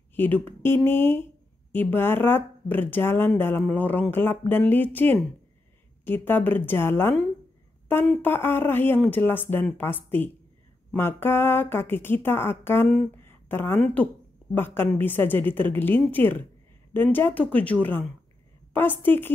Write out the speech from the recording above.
Hidup ini ibarat berjalan dalam lorong gelap dan licin. Kita berjalan tanpa arah yang jelas dan pasti, maka kaki kita akan terantuk, bahkan bisa jadi tergelincir dan jatuh ke jurang. Pasti.